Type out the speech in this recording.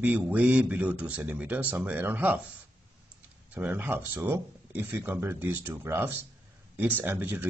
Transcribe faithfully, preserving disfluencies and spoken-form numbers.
Be way below two centimeters, somewhere around half. Somewhere around half. So if we compare these two graphs, its amplitude.